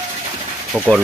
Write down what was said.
Pokokna.